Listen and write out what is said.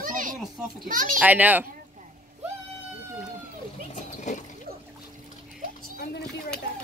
I know. I'm gonna be right back.